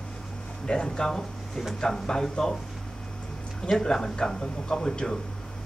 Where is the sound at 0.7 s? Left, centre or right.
Left.